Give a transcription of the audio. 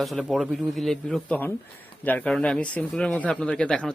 আসলে বড় ভিডিও দিলে বিরক্ত হন, যার কারণে আমি সিম্পলের মধ্যে আপনাদেরকে দেখানোর।